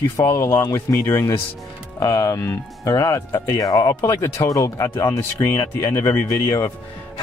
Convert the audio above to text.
You follow along with me during this, or not, yeah, I'll put like the total on the screen at the end of every video of